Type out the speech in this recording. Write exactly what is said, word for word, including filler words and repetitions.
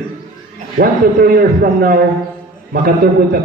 One to two years from now, makatukod ta.